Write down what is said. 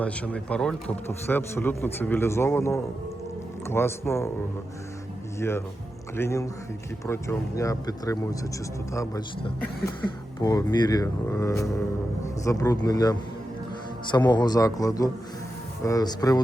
Зазначений пароль, тобто все абсолютно цивілізовано, класно. Є клінінг, який протягом дня підтримується чистота, бачите, по мірі забруднення самого закладу. З приводу